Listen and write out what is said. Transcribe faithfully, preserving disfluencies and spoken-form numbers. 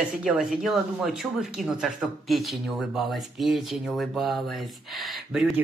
Сидела, сидела, думаю, что бы вкинуться, чтоб печень улыбалась, печень улыбалась. Брюди.